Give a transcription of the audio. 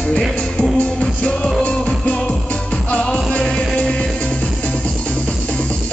Ik voel me zo verdomt alleen.